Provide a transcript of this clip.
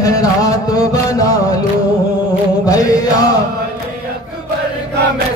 तो बना लूं भैया। अकबर का मैं।